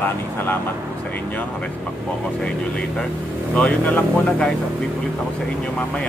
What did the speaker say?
Maraming salamat po sa inyo. Rest back po ako sa inyo later. So yun na lang muna guys. Update ulit ako sa inyo mamaya.